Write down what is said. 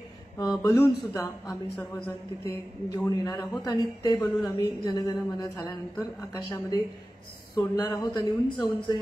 Balloon सुद्धा आम्ही सर्वजण तिथे घेऊन येणार आहोत आणि ते बलून आम्ही जनगणमन झाल्यानंतर आकाशामध्ये सोडणार आहोत आणि उंच उंच.